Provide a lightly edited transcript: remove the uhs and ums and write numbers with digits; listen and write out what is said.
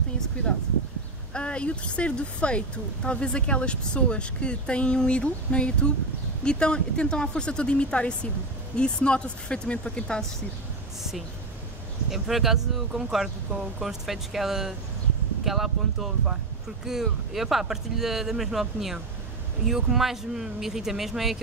Tem esse cuidado. E o terceiro defeito, talvez aquelas pessoas que têm um ídolo no YouTube e então tentam à força toda imitar esse ídolo. E isso nota-se perfeitamente para quem está a assistir. Sim. Eu por acaso concordo com os defeitos que ela apontou, pá, porque eu, pá, partilho da mesma opinião. E o que mais me irrita mesmo é.